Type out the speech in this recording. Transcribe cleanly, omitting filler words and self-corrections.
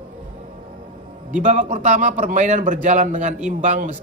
Di babak pertama permainan berjalan dengan imbang.